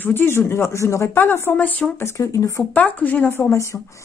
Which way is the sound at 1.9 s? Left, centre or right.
Left.